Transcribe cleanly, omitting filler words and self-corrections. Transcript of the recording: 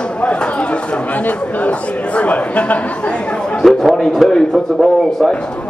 And it post. The 22 puts the ball safe.